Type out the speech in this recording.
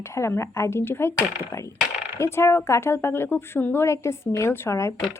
কাঁঠাল আমরা আইডেন্টিফাই করতে পারি। এছাড়াও কাঁঠাল পাকলে খুব সুন্দর একটা স্মেল ছড়ায়। প্রথম।